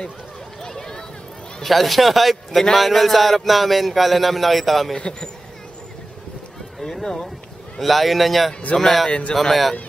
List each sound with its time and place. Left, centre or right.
0.6 s a sound: centre
1.6 s speech: centre
4.9 s a man's voice: left
6.8 s speech: centre
8.7 s a man's voice: left
9.3 s speech: centre